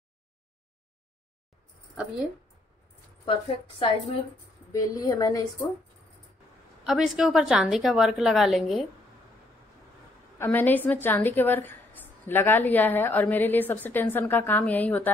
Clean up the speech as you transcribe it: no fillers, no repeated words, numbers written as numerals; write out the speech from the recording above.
अब ये perfect size में बेल ली है मैंने इसको। अब इसके ऊपर चांदी का वर्क लगा लेंगे। अब मैंने इसमें चांदी के वर्क लगा लिया है और मेरे लिए सबसे टेंशन का काम यही होता।